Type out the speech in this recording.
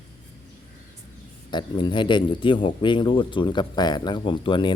แอดมินให้เด่นอยู่ที่ 6 วิ่งรูด 0 กับ 8 นะครับผมตัวเน้น